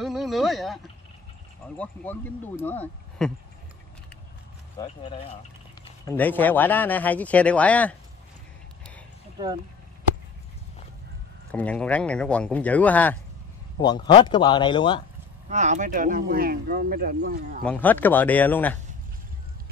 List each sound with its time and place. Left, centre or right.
0.0 s a sound: centre
1.8 s speech: centre
4.7 s speech: centre
11.5 s speech: centre
15.4 s speech: right
17.6 s speech: centre